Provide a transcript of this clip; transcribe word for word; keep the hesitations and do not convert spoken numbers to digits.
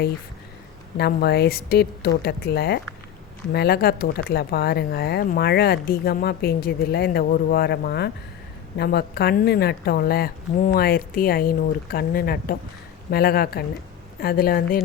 Life. நம்ம estate தோட்டத்தில் மிளகா தோட்டத்தில் பாருங்கள், மழை அதிகமாக பெஞ்சதில்ல இந்த ஒரு வாரமாக. நம்ம கன்று நட்டோம்ல, மூவாயிரத்தி ஐநூறு கன்று நட்டோம் மிளகா கன்று. அதில் வந்து.